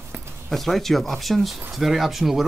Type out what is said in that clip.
That's right, you have options. It's a very optional world.